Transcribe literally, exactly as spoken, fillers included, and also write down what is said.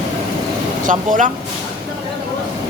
Sampo lang.